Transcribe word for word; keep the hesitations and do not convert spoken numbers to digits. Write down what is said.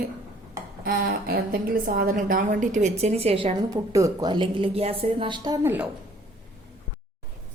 എന്തെങ്കിലും സാധനം ഇടാൻ വേണ്ടിയിട്ട് വെച്ചതിന് ശേഷമാണ് പുട്ട് വെക്കുക, അല്ലെങ്കിൽ ഗ്യാസ് നഷ്ടമാണല്ലോ.